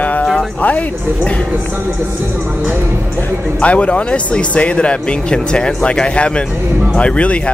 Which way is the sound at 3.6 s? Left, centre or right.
Left.